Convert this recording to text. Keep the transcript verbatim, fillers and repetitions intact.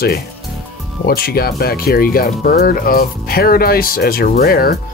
See what you got back here. You got a Bird of Paradise as your rare.